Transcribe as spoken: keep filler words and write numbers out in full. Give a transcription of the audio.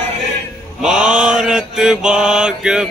Bharat Bhagya.